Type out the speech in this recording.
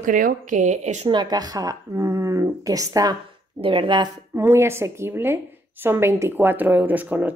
Creo que es una caja que está de verdad muy asequible, son 24,80 euros.